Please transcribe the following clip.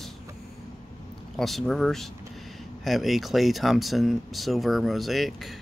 Austin Rivers. Have a Klay Thompson silver mosaic.